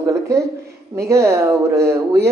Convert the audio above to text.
உங்களுக்கு மிக ஒரு உயர்.